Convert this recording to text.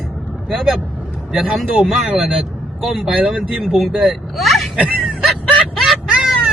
แล้วแบบอย่าทำโดมากเลยนะก้มไปแล้วมันทิ่มพุงเต้ย